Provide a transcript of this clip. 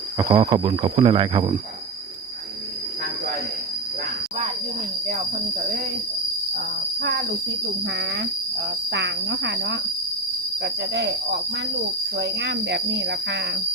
ก็ขอขอบคุณขอบคุณหลายๆครับผม วาดอยู่นี่แล้วเพิ่นก็เลย พาลูกศิษย์ลูกหา สร้างเนาะค่ะเนาะ ก็จะได้ออกมาลูกสวยงามแบบนี้ละค่ะ